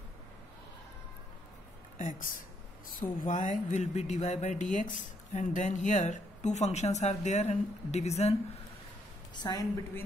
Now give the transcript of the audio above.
X. So y will be dy by dx, and then here two functions are there and division sign between.